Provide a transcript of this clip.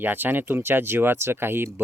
याच्याने तुमच्या जीवाचं काही.